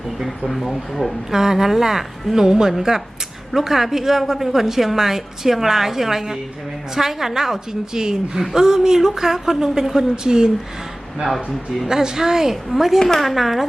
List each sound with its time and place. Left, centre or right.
0.3 s speech: centre
1.3 s a woman's voice: centre
11.9 s a woman's voice: centre